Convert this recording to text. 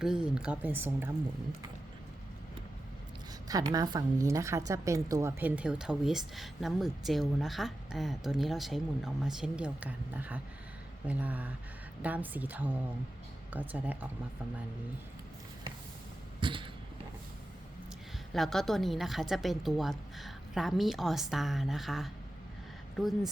ลื่นก็เป็นทรงด้ามหมุน ถัดมาฝั่งนี้นะคะจะเป็นตัว Pentel Twist น้ำหมึกเจลนะคะตัวนี้เราใช้หมุนออกมาเช่นเดียวกันนะคะ เวลาด้ามสีทองก็จะได้ออกมาประมาณนี้ แล้วก็ตัวนี้นะคะจะเป็นตัว Lamy All Star นะคะ รุ่น